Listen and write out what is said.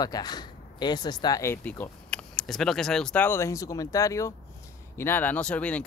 Acá. Eso está épico. Espero que les haya gustado. Dejen su comentario. Y nada, no se olviden.